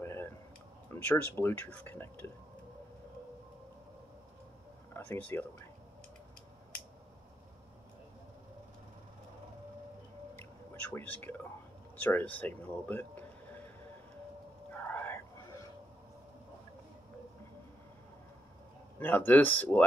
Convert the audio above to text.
Ahead. I'm sure it's Bluetooth connected. I think it's the other way. Which way does it go? Sorry, this is taking me a little bit. Alright. Now this will